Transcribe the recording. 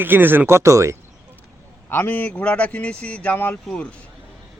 কিনেছেন কত? আমি ঘোড়াটা কিনেছি জামালপুর।